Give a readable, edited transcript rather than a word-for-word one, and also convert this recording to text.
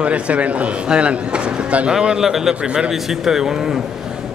Sobre este evento. Adelante. Bueno, es la primera visita de un